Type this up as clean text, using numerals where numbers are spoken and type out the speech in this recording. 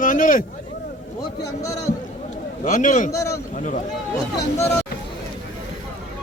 400 400.